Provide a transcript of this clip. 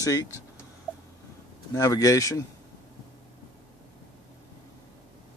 Seats, navigation.